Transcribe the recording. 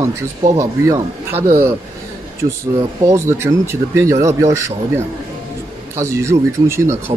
只是包法不一样。它的就是包子的整体的边角料比较少一点，它是以肉为中心的，烤。